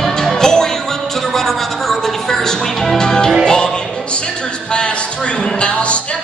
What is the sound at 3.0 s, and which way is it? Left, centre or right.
Music, centre.